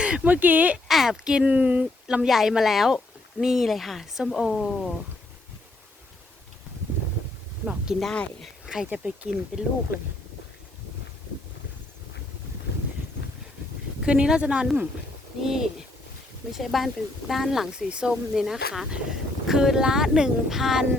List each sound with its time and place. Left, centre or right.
0.0 s speech: centre
0.9 s speech: centre
2.2 s speech: centre
7.6 s speech: centre
7.9 s speech: centre
8.6 s a sound: centre
8.9 s speech: right
14.0 s speech: centre